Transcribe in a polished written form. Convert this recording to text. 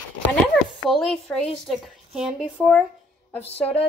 I never fully freezed a can before of soda.